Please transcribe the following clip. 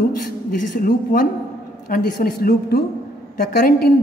Loops. This is loop 1 and this one is loop 2. The current in